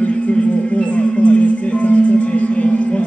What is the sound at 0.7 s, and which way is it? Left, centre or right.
Music, left.